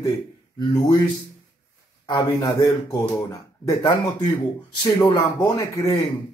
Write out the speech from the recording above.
Luis Abinader Corona. De tal motivo, si los lambones creen